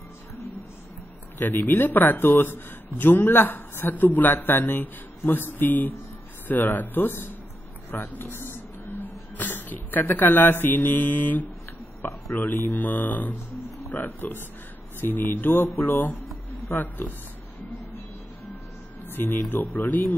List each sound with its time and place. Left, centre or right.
1.4 s speech: left
19.0 s speech: left